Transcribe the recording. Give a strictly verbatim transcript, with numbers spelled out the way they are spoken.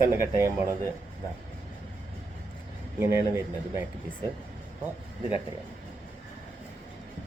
Cut ചെയ്യാൻ പോണത് ഇതാ ഇങ്ങനെയാണ് വരുന്നത് ബാക്ക് പീസ്. അപ്പോൾ ഇത് കട്ട് ചെയ്യാം.